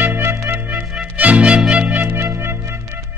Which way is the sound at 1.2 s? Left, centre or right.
Right.